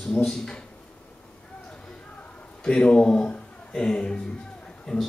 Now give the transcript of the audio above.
Su música. Pero en los